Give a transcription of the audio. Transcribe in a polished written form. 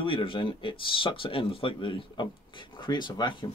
Liters in, it sucks it in. It's like creates a vacuum.